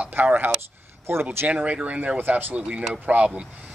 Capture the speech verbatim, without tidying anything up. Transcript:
Powerhouse portable generator in there with absolutely no problem.